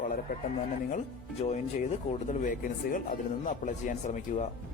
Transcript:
വളരെ പെട്ടെന്ന് തന്നെ നിങ്ങൾ ജോയിൻ ചെയ്ത് കൂടുതൽ വേക്കൻസികൾ അതിൽ നിന്ന് അപ്ലൈ ചെയ്യാൻ ശ്രമിക്കുക.